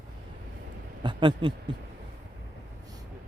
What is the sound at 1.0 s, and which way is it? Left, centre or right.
Speech, centre.